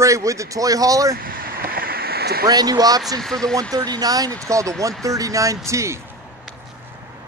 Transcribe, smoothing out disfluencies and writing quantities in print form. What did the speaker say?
With the toy hauler. It's a brand new option for the 139. It's called the 139T.